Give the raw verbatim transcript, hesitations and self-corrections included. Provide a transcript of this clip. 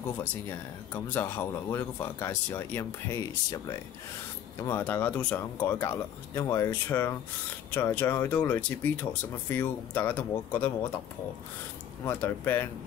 Glover 先嘅，咁就後來 Roger Glover 介紹阿 Ian Paice 入嚟，咁啊大家都想改革啦，因為唱唱嚟唱去都類似 Beatles 咁嘅 feel，咁大家都冇覺得冇乜突破，咁啊隊 band。